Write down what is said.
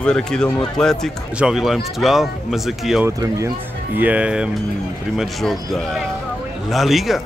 Ver aqui dele no Atlético, já o vi lá em Portugal, mas aqui é outro ambiente e é o primeiro jogo da La Liga.